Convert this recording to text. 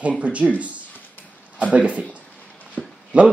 Can produce a big effect. Little